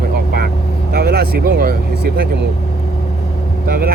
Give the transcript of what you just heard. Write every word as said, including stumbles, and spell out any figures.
ออกปากแต่เวลาสีบลงก็ให้สีบทางจมูก แต่เวลา